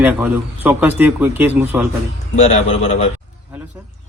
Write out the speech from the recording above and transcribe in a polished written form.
રાખવા દઉં. ચોક્કસથી કોઈ કેસ હું સોલ્વ કરી. બરાબર. Hello sir.